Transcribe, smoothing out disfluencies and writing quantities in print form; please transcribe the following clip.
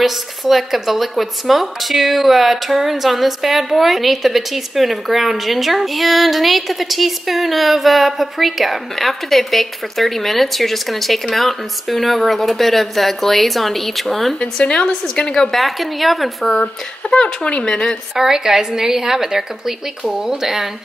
Brisk flick of the liquid smoke. 2 turns on this bad boy. An eighth of a teaspoon of ground ginger and an eighth of a teaspoon of paprika. After they've baked for 30 minutes, you're just going to take them out and spoon over a little bit of the glaze onto each one. And so now this is going to go back in the oven for about 20 minutes. All right guys, and there you have it. They're completely cooled and